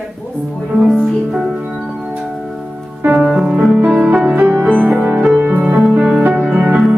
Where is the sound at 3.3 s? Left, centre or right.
Centre.